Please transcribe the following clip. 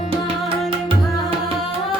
তোমার।